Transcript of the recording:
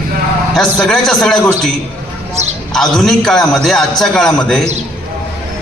ह्या सगळ्याच्या सगळ्या गोष्टी आधुनिक काळामध्ये, आजच्या काळामध्ये.